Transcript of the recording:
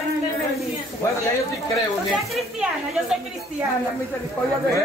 Bueno, ya yo sí creo. ¿Usted es cristiana? Yo soy cristiana. Misericordia de